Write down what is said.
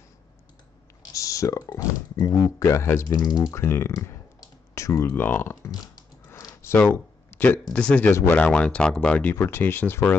So, Wuka has been wukaning too long. So, this is just what I want to talk about, deportations for a